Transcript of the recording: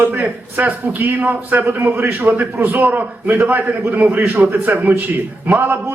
Все спокійно, все будемо вирішувати прозоро. Ну і давайте не будемо вирішувати це вночі. Мала бути.